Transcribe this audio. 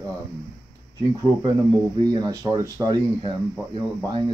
Gene Krupa in a movie, and I started studying him, but you know, buying